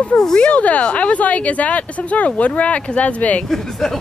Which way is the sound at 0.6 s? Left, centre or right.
Left.